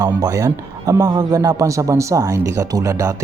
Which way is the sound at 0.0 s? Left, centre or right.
Right.